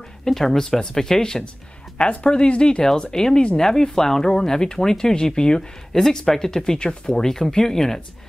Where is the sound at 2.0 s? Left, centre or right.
Left.